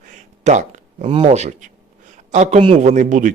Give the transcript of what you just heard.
Так, можуть. А кому вони будуть?